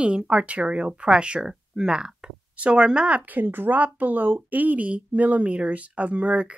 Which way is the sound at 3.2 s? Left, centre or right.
Right.